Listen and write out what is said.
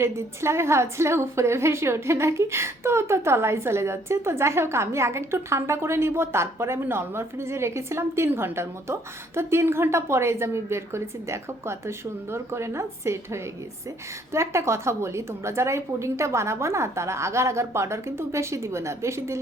দিচ্ছিলাম, আমি ভাবছিলাম উপরে বেশি ওঠে নাকি, তো তো তলায় চলে যাচ্ছে। তো যাই হোক, আমি আগে একটু ঠান্ডা করে নিব, তারপরে আমি নর্মাল ফ্রিজে রেখেছিলাম 3 ঘন্টার মতো। তো 3 ঘন্টা পরে যে আমি বের করেছি, দেখো কত সুন্দর করে না সেট হয়ে গেছে। তো একটা কথা বলি, তোমরা যারা এই পুডিংটা বানাবা না, তারা agar agar powder কিন্তু বেশি দিবে না, বেশি দিলে।